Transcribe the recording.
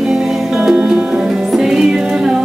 Say you.